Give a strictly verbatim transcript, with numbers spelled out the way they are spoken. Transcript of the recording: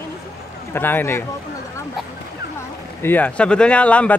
Tenang ini. Walaupun agak lambat, tapi tenang. Iya, sebetulnya lambat.